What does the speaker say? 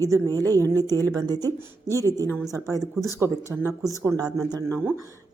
ಇದು ಮೇಲೆ ಎಣ್ಣೆ ತೇಲಿ ಬಂದೈತಿ. ಈ ರೀತಿ ನಾವು ಒಂದು ಸ್ವಲ್ಪ ಇದು ಕುದಿಸ್ಕೋಬೇಕು. ಚೆನ್ನಾಗಿ ಕುದಿಸ್ಕೊಂಡಾದ ನಂತರ ನಾವು.